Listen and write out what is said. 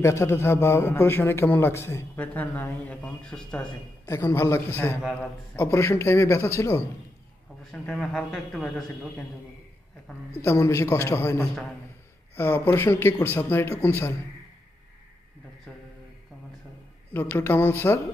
ব্যথা ট্যাথা বা অপারেশনে কেমন লাগছে? ব্যথা নাই, এখন সুস্থ আছে। এখন ভালো লাগতেছে? হ্যাঁ, ভালো লাগতেছে। অপারেশন টাইমে ব্যথা ছিল? অপারেশন টাইমে হালকা একটু ব্যথা ছিল, কিন্তু এখন তেমন বেশি কষ্ট হয় না। কষ্ট হয় না। অপারেশন কে করছে আপনার? এটা কোন sir? Doctor Kamal sir. Doctor Kamal sir.